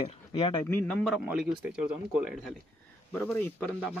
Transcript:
या टाईपनी number of molecules त्याच्यावर जाऊन कोलाइड झाले, बरोबर आहे. इथपर्यंत आपण.